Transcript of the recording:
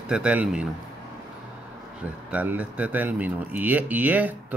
Este término, restarle este término y esto.